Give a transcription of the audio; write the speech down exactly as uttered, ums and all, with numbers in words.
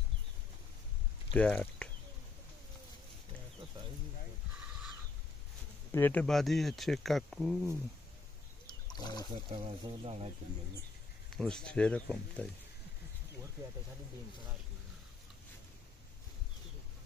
পেট পেটে বাঁধিয়েছে কাকু। সেরকম তাই। ওর পেটে খালি ডিম ছাড়া আর কিছু।